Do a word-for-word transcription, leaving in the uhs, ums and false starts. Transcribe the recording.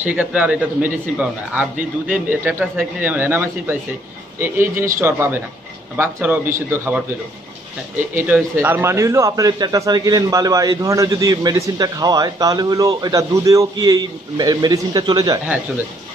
সেক্ষেত্রে আর এটা তো মেডিসিন পাবো না। আর যে দুধে টেট্রাসাইক্লিন এবং রেনামাইসিন পাইছে, এই জিনিসটা আর পাবে না, বাচ্চারাও বিশুদ্ধ খাবার পেলো। এটা হচ্ছে। তার মানে হলো আপনার টেট্রাসাইক্লিন বা এই ধরনের যদি মেডিসিনটা খাওয়ায় তাহলে হলো এটা দুধেও কি এই মেডিসিনটা চলে যায়? হ্যাঁ, চলে যায়।